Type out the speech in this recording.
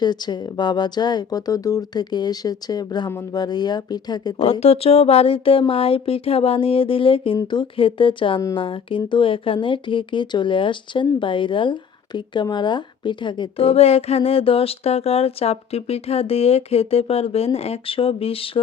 এসেছে। বাবা যায় কত দূর থেকে এসেছে ব্রাহ্মণবাড়িয়া পিঠা খেতে। অথচ বাড়িতে মাই পিঠা বানিয়ে দিলে কিন্তু খেতে চান না, কিন্তু এখানে ঠিকই চলে আসছেন ভাইরাল ফিক্কা মারা পিঠা খেতে। তবে এখানে 10 টাকার চাপটি পিঠা দিয়ে খেতে পারবেন 120।